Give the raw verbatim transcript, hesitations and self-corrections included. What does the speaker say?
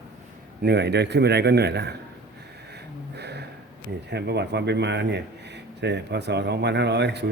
เหนื่อยเดินขึ้นบันไดก็เหนื่อยแล้ว นี่แทนประวัติความเป็นมาเนี่ยพศสองพันห้าร้อย